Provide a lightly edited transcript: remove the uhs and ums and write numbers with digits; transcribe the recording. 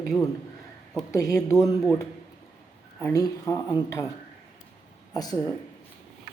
घेऊन फक्त हे दोन बोट आणि हा अंगठा असं.